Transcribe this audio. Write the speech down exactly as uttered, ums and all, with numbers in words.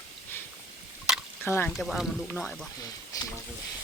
ข้างล่างจะบ่เอามันลูกน้อยบ่